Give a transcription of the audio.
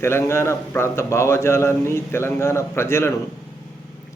తెలంగాణ ప్రాంత భావజాలాన్ని, తెలంగాణ ప్రజలను.